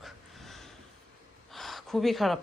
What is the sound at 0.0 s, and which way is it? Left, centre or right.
Snort, centre.